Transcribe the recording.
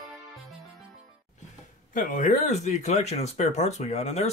Well, here's the collection of spare parts we got, and there's